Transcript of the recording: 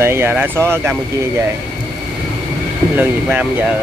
Bây giờ đa số ở Campuchia về, lương Việt Nam giờ.